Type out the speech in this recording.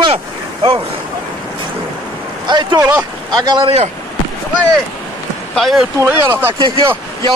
Aí, Tulo, ó. A galera aí, ó. Tá aí o Tulo aí, ó. Tá aqui, ó. E a